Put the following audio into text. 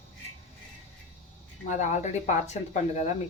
మాది ఆల్రెడీ పాత చింతపండు కదా, మీకు.